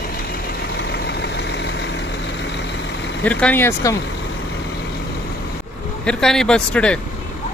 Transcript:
Hirkani has come. Hirkani bus today.